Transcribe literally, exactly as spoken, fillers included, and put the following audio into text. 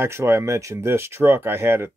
Actually, I mentioned this truck. I had it.